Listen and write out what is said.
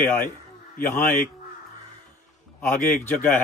आए। यहाँ एक आगे एक जगह है।